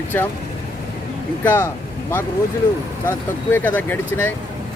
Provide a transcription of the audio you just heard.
ఇచ్చాం. ఇంకా మాకు రోజులు చాలా తక్కువే కదా గడిచినాయి.